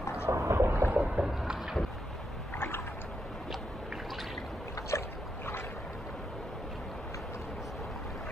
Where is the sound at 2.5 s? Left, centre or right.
Left.